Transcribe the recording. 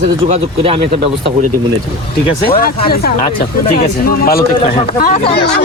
সাথে যোগাযোগ করে আমি একটা ব্যবস্থা করে দেবো, ঠিক আছে? আচ্ছা ঠিক আছে, ভালো থেকো। হ্যাঁ।